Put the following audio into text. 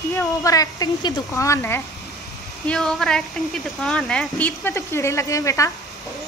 ये over acting की दुकान है, ये ओवर एक्टिंग की दुकान है। तीत में तो कीड़े लगे हैं बेटा।